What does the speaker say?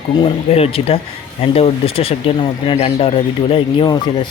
குங்குமம் நம்ம கையில் வச்சுட்டா எந்த ஒரு துஷ்ட சக்தியும் நம்ம பின்னாடி அண்டை வர வீட்டுக்குள்ளே இங்கேயும் சில.